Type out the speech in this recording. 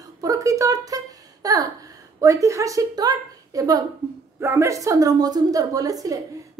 প্রকৃত অর্থে ঐতিহাসিক টট। এবং রমেশচন্দ্র মজুমদার বলেছিলেন।